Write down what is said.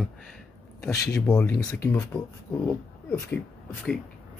Tá cheio de bolinha. Isso aqui meu ficou louco. Eu fiquei.